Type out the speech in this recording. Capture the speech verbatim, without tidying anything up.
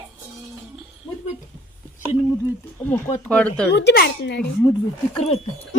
ముద్దు పెట్టు, చిన్న ముద్దు పెట్టు. అమ్మో, కొత్త. కొడతాడు. ముద్దు పెడుతున్నాడు. ముద్దు పెట్టు, ఇక్కడ పెట్టు.